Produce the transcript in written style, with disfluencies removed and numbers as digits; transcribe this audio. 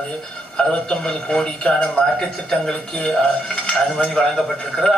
69 கோடிக்கான மாற்றுத் திட்டங்களுக்கு அனுமதி வழங்கப்பட்டிருக்கிறது.